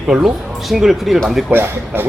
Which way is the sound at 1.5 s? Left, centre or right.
Right.